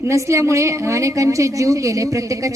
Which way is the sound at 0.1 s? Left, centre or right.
Right.